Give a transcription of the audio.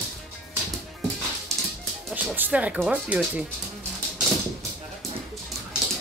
Dat is wat sterker hoor, Beauty.